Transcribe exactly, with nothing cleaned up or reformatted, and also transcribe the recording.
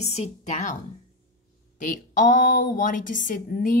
Sit down. They all wanted to sit near.